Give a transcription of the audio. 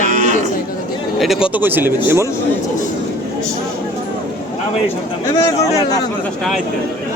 এটা কত কইছিলে এমন?